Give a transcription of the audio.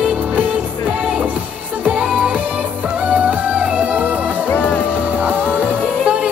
Big stage. So that is.